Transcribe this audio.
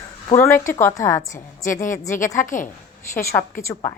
পুরনো একটি কথা আছে, যে জেগে থাকে সে সব কিছু পায়।